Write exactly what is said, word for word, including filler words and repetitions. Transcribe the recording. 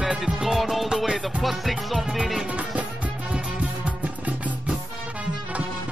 As it's gone all the way, the first six of the innings.